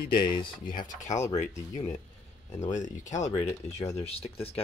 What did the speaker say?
Days, you have to calibrate the unit, and the way that you calibrate it is you either stick this guy